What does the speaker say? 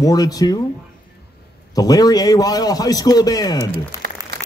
Awarded to the Larry A. Ryle High School Band.